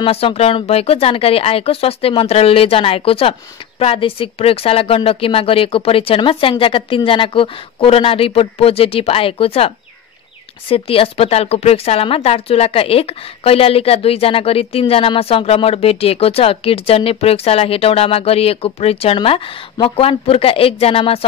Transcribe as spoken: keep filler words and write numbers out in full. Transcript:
संक्रमण भएको जानकारी आएको स्वास्थ्य मन्त्रालयले जनाएको छ। प्रादेशिक प्रयोगशाला गण्डकीमा गरिएको परीक्षणमा स्याङ्जाका तीनजनाको corona report positive आएको छ। सेती अस्पतालको प्रयोगशालामा दार्चुलाका एक, कैलालीका दुईजना गरी तीनजनामा संक्रमण भेटिएको छ। किटजन्य प्रयोगशाला हेटौँडामा गरिएको परीक्षणमा मकवानपुरका एकजनामा।